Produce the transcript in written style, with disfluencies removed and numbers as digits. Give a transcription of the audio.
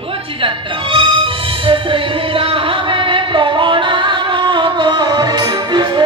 ଅଛି ଯାତ୍ରା। ଶ୍ରୀରାମେ ପ୍ରଣାମ।